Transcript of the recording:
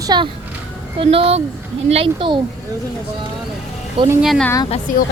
Siya. Tunog. Inline 2. Kunin niya na kasi okay.